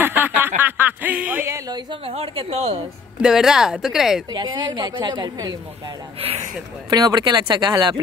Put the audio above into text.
Oye, lo hizo mejor que todos. ¿De verdad? ¿Tú crees? Y así me achaca el primo, caramba. No se puede. Primo, ¿por qué le achacas a la